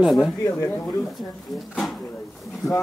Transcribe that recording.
Да?